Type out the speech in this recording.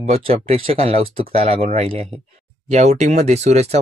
बॉसच्या प्रेक्षकांना उत्सुकता लागून राहिली आहे. या वोटिंगमध्ये सूरजचा.